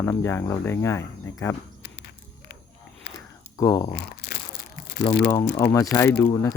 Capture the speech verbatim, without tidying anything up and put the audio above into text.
น้ำยางเราได้ง่ายนะครับ ก็ ลองลองเอามาใช้ดูนะครับ